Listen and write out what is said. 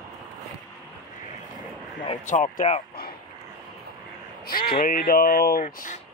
All chalked out. Stray dogs.